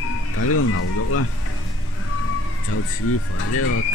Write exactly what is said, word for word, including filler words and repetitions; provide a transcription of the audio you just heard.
但係呢個牛肉咧，就似乎係呢個。